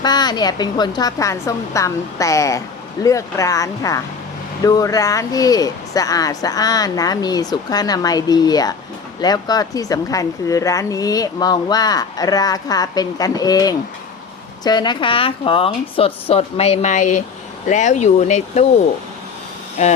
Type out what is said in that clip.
ป้าเนี่ยเป็นคนชอบทานส้มตำแต่เลือกร้านค่ะ ดูร้านที่สะอาดสะอ้านนะมีสุขอนามัยดีอ่ะแล้วก็ที่สำคัญคือร้านนี้มองว่าราคาเป็นกันเอง เชิญนะคะของสดสดใหม่ๆ แล้วอยู่ในตู้